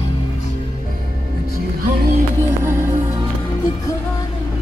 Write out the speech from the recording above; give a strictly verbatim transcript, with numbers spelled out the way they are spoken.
But you hide behind the corner.